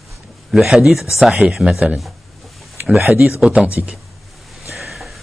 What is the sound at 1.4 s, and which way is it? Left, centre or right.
Speech, right.